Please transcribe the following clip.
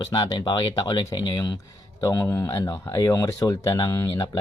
Natin, pakikita ko lang sa inyo yung tong ano, ay yung resulta ng in-apply.